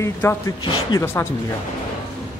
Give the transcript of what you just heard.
Dat ik hier, daar staat hij, meneer.